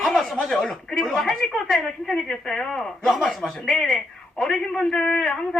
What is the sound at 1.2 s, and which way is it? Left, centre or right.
A woman's voice, centre.